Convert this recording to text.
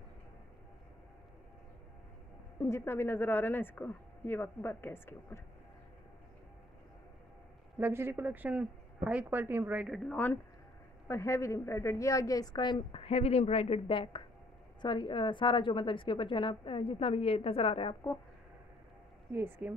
जितना भी नज़र आ रहा है ना इसको, ये वर्क है इसके ऊपर। Luxury collection, high quality embroidered lawn और हैवीली एम्ब्रॉयडर्ड। ये आ गया इसका heavily embroidered back, sorry सारा जो मतलब इसके ऊपर जो है ना जितना भी ये नज़र आ रहा है आपको, ये इसकी।